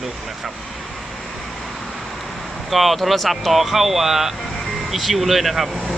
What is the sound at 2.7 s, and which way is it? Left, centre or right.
Speech, centre.